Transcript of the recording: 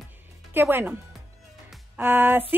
Que bueno. Así.